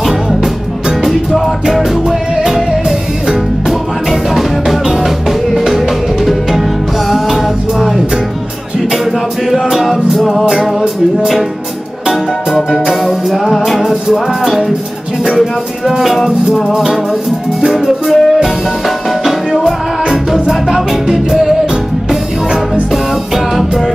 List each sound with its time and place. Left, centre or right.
0.0 s music: centre
2.4 s music: centre
9.5 s music: centre
12.1 s music: centre
12.8 s music: centre
16.0 s music: centre
17.7 s music: centre
19.6 s music: centre
22.8 s music: centre